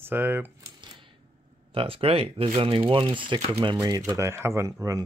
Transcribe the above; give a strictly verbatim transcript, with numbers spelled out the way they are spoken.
So that's great. There's only one stick of memory that I haven't run.